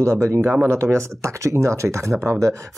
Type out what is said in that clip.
Jude'a Bellinghama, natomiast tak czy inaczej, tak naprawdę.